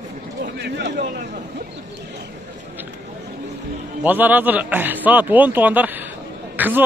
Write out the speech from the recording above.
Базар азыр саат 10, туугандар, кызып.